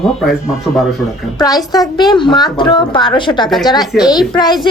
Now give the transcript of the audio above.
Price মাত্র 1200 টাকা। Price থাকবে মাত্র 1200 টাকা। যারা এই প্রাইসে।